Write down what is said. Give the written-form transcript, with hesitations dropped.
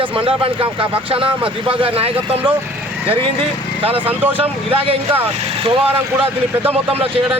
మండల పక్షాన మా దీపా గారి నాయకత్వంలో జరిగింది. చాలా సంతోషం. ఇలాగే ఇంకా సోమవారం కూడా దీన్ని పెద్ద మొత్తంలో చేయడానికి.